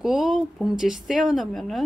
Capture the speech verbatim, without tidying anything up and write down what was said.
봉지 떼어 놓으면은.